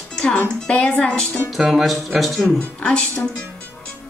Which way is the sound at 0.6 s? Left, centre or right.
Centre.